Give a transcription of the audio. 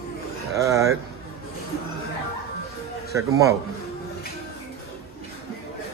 All right. Check them out.